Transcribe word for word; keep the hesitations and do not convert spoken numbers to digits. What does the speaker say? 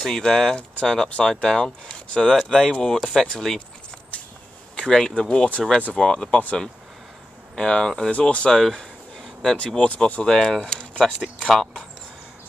See there, turned upside down. So that they will effectively create the water reservoir at the bottom. Uh, and there's also an empty water bottle there, a plastic cup.